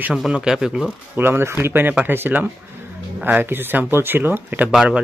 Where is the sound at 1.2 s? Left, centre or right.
Right.